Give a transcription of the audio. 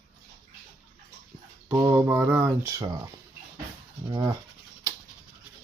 Pomarańcza. Ach.